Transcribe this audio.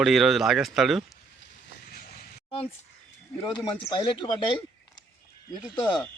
ఈరోజు లాగేస్తాడు. ఫ్రెండ్స్, ఈరోజు మంచి పైలట్లు పడ్డాయి. వీటితో.